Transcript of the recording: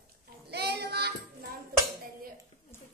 Leilva.